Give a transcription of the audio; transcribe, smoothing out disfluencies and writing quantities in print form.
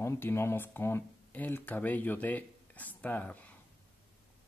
Continuamos con el cabello de Star.